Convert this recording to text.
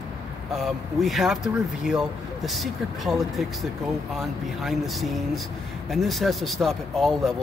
We have to reveal the secret politics that go on behind the scenes, and this has to stop at all levels.